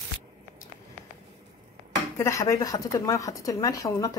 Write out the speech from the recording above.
كده حبايبي حطيت المية وحطيت الملح.